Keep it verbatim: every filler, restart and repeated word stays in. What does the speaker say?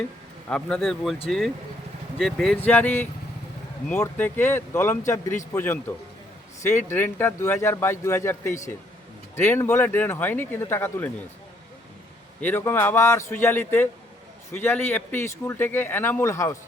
আপনাদের বলছি যে বেরজারি মোড় থেকে দলমচা ব্রিজ পর্যন্ত সেই ড্রেনটা দু হাজার বাইশ দু হাজার তেইশে ড্রেন বলে ড্রেন হয়নি, কিন্তু টাকা তুলে নিয়েছে। এরকম আবার সুজালিতে, সুজালি এফপি স্কুল থেকে এনামুল হাউস।